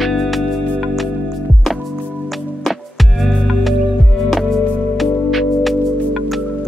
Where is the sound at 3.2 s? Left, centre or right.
Centre.